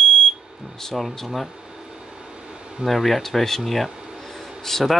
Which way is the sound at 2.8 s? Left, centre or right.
Centre.